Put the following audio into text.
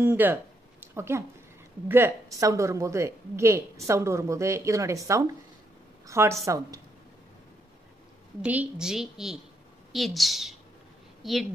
இங்க. ஓகே, க சவுண்ட் வரும்போது, கே சவுண்ட் வரும்போது இதனுடைய sound hard sound. DGE இஜ்.